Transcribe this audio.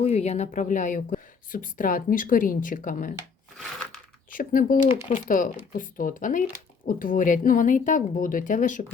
Я направляю субстрат між корінчиками, щоб не було просто пустот. Вони утворять, ну, вони і так будуть, але щоб